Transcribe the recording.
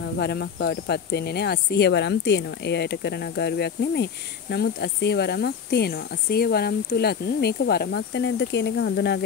වරමක් බවට පත් වෙන්නේ නෑ. අසිහිය වරම් තියෙනවා. ඒ අයට කරන අගෞරවයක් නෙමෙයි. නමුත් අසිහිය වරමක් තියෙනවා. අසිහිය වරම් තුලත් මේක වරමක්ද නැද්ද කියන එක හඳුනා